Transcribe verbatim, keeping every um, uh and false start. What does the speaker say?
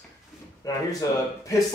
Now here's a pistol.